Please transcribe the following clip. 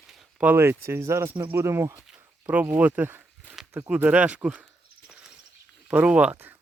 Палиця. І зараз ми будемо пробувати таку дерешку парувати.